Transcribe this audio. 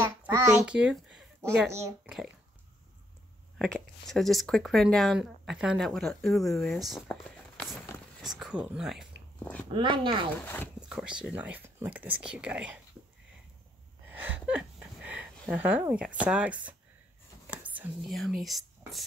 Bye. Thank you. Thank you. Okay. Okay, so just quick rundown. I found out what a ulu is. This cool knife. My knife. Of course, your knife. Look at this cute guy. We got socks. Got some yummy.